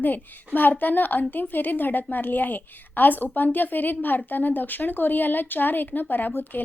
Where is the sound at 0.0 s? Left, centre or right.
Left.